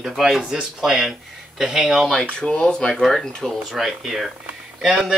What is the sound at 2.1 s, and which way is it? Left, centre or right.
Speech, centre.